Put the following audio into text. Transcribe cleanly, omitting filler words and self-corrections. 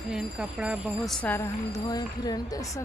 Friend कपड़ा बहुत सारा हम धोए फ्रेंड, देख।